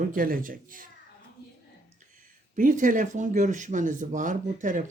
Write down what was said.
Gelecek. Bir telefon görüşmeniz var. Bu telefon